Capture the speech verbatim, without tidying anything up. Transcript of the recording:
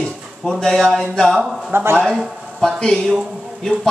Kung dayain daw, Babalik. Ay pati yung yung.